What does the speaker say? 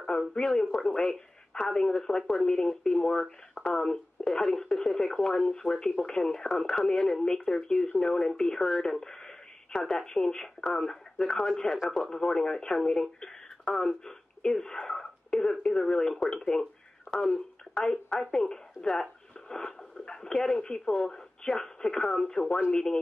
A really important way, having the select board meetings be more, having specific ones where people can come in and make their views known and be heard and have that change the content of what we're voting on at town meeting is a really important thing. I think that getting people just to come to one meeting a